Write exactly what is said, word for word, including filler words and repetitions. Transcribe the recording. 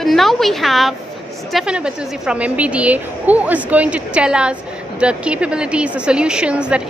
Now we have Stefano Bettuzzi from M B D A, who is going to tell us the capabilities, the solutions that